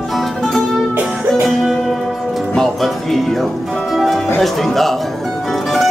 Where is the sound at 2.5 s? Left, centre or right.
Centre.